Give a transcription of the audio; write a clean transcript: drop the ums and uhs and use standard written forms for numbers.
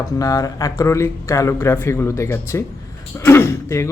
আপনার অ্যাক্রিলিক ক্যালিগ্রাফিগুলো দেখাচ্ছি। তো।